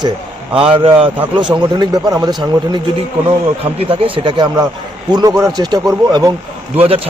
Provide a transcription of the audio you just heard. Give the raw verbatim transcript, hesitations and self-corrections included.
আর আহ, থাকলো সাংগঠনিক ব্যাপার, আমাদের সাংগঠনিক যদি কোনো খামতি থাকে সেটাকে আমরা পূর্ণ করার চেষ্টা করব এবং দু হাজার।